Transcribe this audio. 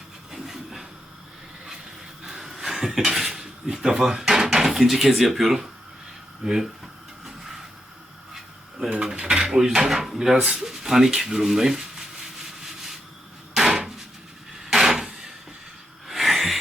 İlk defa, ikinci kez yapıyorum. O yüzden biraz panik durumdayım.